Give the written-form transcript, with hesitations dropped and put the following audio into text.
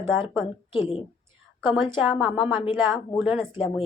पदार्पण केले. कमलच्या मामा-मामीला मुलं नसल्यामुळे.